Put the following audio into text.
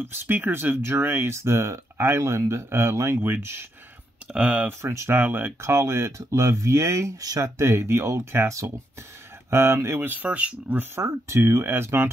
Speakers of Juraise, the island language, French dialect, call it La Vieille Château, the old castle. It was first referred to as Mont